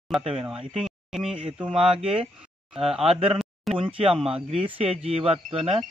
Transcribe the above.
ගත වෙනවා. ඉතින් මේ එතුමාගේ ආදරණීය පුංචි අම්මා ග්‍රීසියේ ජීවත් වන.